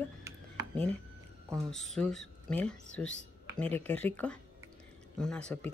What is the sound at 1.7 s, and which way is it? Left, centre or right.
Speech, centre.